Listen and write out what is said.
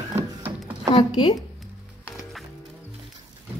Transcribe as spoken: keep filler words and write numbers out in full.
ಹಾಕಿ.